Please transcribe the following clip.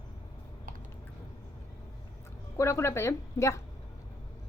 Kuda kuda pe ya.